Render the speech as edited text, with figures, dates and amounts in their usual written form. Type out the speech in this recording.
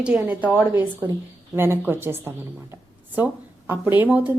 అనే తాడు వేసుకొని వెనక్కి వచ్చేస్తామన్నమాట. సో అప్పుడు ఏమవుతుంది?